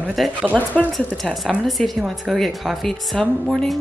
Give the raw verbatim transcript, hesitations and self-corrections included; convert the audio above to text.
With it. But let's put him to the test. I'm gonna see if he wants to go get coffee. Some mornings